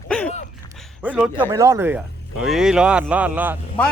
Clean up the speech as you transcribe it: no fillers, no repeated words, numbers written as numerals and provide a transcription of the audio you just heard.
เฮ้ยรถเกือบไม่รอดเลยอ่ะ เฮ้ยรอดรอดรอด ไม่